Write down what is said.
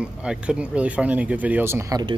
I couldn't really find any good videos on how to do